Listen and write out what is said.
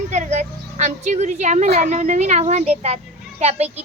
अंतर्गत आमचे गुरुजी आम्हाला नवनवीन आव्हान देतात. त्यापैकी.